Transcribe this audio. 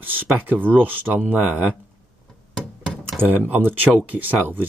speck of rust on there, on the choke itself. There's